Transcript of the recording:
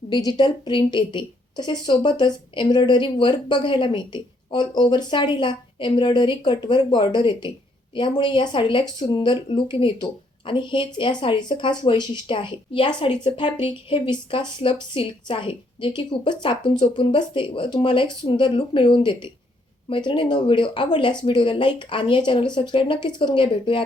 Digital print येते. तसेच सोबतच एम्ब्रॉयडरी वर्क बघायला मिळते. All over साडीला embroidery cutwork border येते. यामुळे या साडीला एक सुंदर लुक मिळतो आणि हेच या साडीचं खास वैशिष्ट्य आहे. या साडीचं फॅब्रिक हे विस्का स्लब सिल्कचं आहे, जे की खूपच चापून चोपून बसते व तुम्हाला एक सुंदर लुक मिळवून देते. मैत्रिणींनो, व्हिडिओ आवडल्यास व्हिडिओला लाईक आणि या चॅनलला सबस्क्राईब नक्कीच करून घ्या. भेटूया.